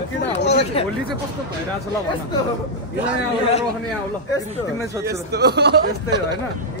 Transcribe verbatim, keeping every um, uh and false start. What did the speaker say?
केटा होली होली चाहिँ कस्तो भइरहेछ ल भन। यहाँ आऊ ल, रोहन यहाँ आऊ ल, तिमीलाई सोध्छु। यस्तै हो होइन?